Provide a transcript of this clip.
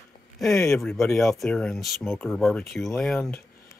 Hey, everybody out there in smoker barbecue land.